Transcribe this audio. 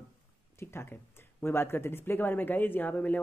ठीक ठाक है। वही बात करते हैं डिस्प्ले के बारे में गाइज, यहाँ पे मिलने।